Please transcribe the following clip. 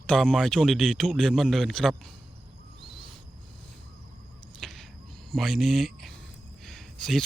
ตามมาช่วงดีๆทุเรียนบ้านเนินครับ ใบนี้ สี